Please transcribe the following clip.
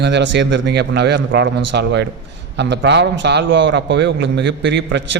வந்து எல்லாம் சேர்ந்துருந்தீங்க அப்படின்னாவே அந்த ப்ராப்ளம் வந்து சால்வ் ஆகிடும். அந்த ப்ராப்ளம் சால்வ் ஆகிறப்பவே உங்களுக்கு மிகப்பெரிய பிரச்சனை.